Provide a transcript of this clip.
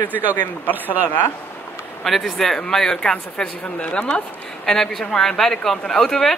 Natuurlijk ook in Barcelona. Maar dit is de Mallorcaanse versie van de Ramblas. En dan heb je zeg maar aan beide kanten een autoweg.